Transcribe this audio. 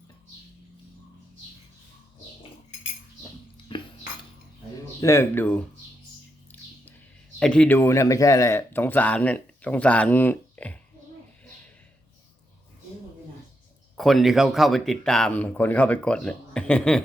เลิกดู ไอ้ที่ดูนะไม่ใช่อะไรสงสารเนี่ยสงสาร คนที่เขาเข้าไปติดตาม คนเข้าไปกดเนี่ย